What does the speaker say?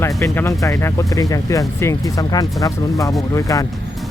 ไลค์เป็นกำลังใจนะกดกระดิ่งแจ้งเตือนสิ่งที่สำคัญสนับสนุนบาโบโดยการ